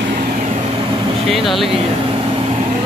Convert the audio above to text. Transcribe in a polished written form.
Machine हल गई है।